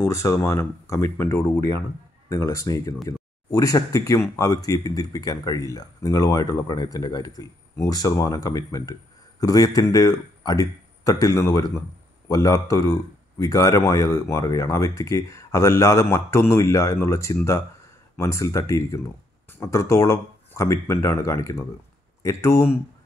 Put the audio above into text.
100% കമ്മിറ്റ്മെൻറ്റോടുകൂടിയാണ് നിങ്ങളെ സ്നേഹിക്കുന്നത്. ഒരു ശക്തിക്കും ആ വ്യക്തിയെ പിന്തിരിപ്പിക്കാൻ കഴിയില്ല നിങ്ങളുമായിട്ടുള്ള പ്രണയത്തിന്റെ കാര്യത്തിൽ. 100% കമ്മിറ്റ്മെൻറ്റ്, ഹൃദയത്തിന്റെ അടിത്തട്ടിൽ നിന്ന് വരുന്ന വല്ലാത്തൊരു വികാരമായി അത് മാറുകയാണ്. ആ വ്യക്തിക്ക് അതല്ലാതെ മറ്റൊന്നുമില്ല എന്നുള്ള ചിന്ത മനസ്സിൽ തട്ടിയിരിക്കുന്നു. അത്രത്തോളം കമ്മിറ്റ്മെൻറ്റാണ് കാണിക്കുന്നത്. ഏറ്റവും